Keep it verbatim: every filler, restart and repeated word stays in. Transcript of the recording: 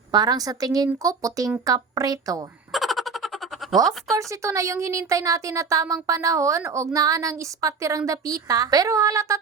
Parang sa tingin ko, puting kapre to. Of course, ito na yung hinintay natin na tamang panahon og naa nang ispat tirang dapita. Pero halata.